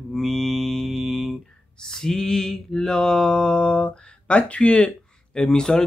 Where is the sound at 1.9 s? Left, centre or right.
Centre.